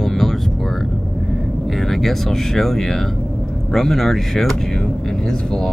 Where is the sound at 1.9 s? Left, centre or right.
Centre.